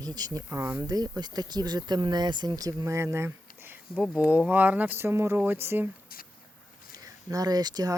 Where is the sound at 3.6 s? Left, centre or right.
Right.